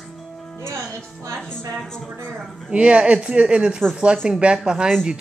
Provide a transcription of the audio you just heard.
Yeah, and it's flashing back over there. Yeah, it's reflecting back behind you.